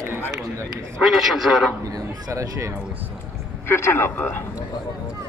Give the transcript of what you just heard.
Risponde a questo. 15-0. Un saraceno questo. 15 love.